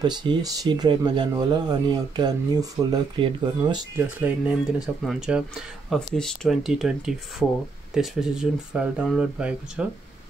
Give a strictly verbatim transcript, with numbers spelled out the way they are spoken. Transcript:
पछि सी ड्राइभमा जानुहोला अनि एउटा new folder create गर्नुहोस् जसलाई नेम दिन सक्नुहुन्छ office twenty twenty four. त्यसपछि जुन फाइल डाउनलोड भएको छ।